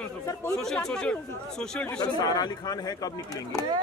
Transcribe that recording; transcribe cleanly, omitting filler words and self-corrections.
Sir, कोई तो जानकारी होगी। Social distance. सारा अली खान है, कब निकलेंगे?